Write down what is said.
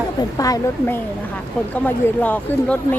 เป็นป้ายรถเมล์นะคะ คนก็มายืนรอขึ้นรถเม